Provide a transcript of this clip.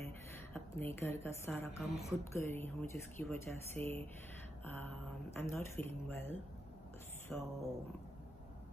अपने घर का सारा काम खुद कर रही हूँ, जिसकी वजह से I am not feeling well, so.